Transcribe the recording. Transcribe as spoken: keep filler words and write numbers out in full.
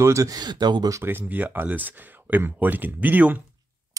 Sollte. Darüber sprechen wir alles im heutigen Video.